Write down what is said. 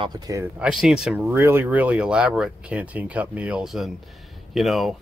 Complicated. I've seen some really, really elaborate canteen cup meals, and you know,